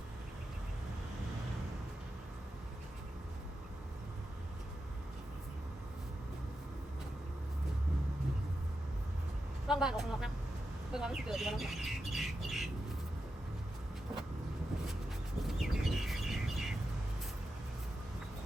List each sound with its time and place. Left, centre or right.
9.6 s speech: centre
15.4 s bird: centre